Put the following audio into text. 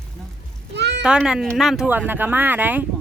ตอนนั้นน้ำท่วมน่ะก็มาได้